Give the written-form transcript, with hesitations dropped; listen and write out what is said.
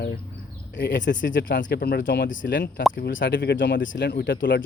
আর SSC যে transcript আপনারা জমা দিছিলেন, ট্রান্সক্রিপ্টগুলো সার্টিফিকেট জমা দিছিলেন, ওইটা তোলার।